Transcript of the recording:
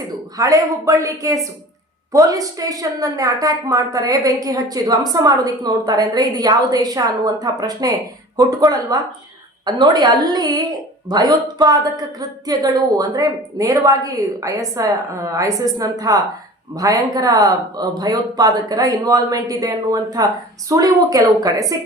ಇದು ಹಳೆ Hubballi case. Police station ನನ್ನೇ ಅಟ್ಯಾಕ್ ಮಾಡ್ತಾರೆ, ಬೆಂಕಿ ಹಚ್ಚಿ ಧ್ವಂಸ ಮಾಡೋದಿಕ್ ನೋಡ್ತಾರೆ ಅಂದ್ರೆ ಇದು ಯಾವ ದೇಶ ಅನ್ನುವಂಥ ಪ್ರಶ್ನೆ ಹುಟ್ಕೊಳ್ಳಲ್ವಾ? ಅದ್ ನೋಡಿ, ಅಲ್ಲಿ ಭಯೋತ್ಪಾದಕ ಕೃತ್ಯಗಳು ಅಂದ್ರೆ ನೇರವಾಗಿ ಐಸಿಸ್ನಂತಹ ಭಯಂಕರ ಭಯೋತ್ಪಾದಕರ ಇನ್ವಾಲ್ವ್ಮೆಂಟ್ ಇದೆ ಅನ್ನುವಂಥ ಸುಳಿವು ಕೆಲವು ಕಡೆ.